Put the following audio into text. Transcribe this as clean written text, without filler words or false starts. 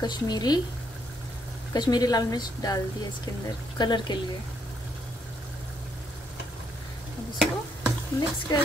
कश्मीरी लाल मिर्च डाल दी है इसके अंदर कलर के लिए। अब इसको मिक्स कर।